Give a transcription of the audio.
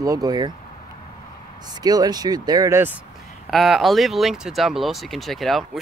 Logo here. Skil and Shoot, there it is. I'll leave a link to it down below so you can check it out. We're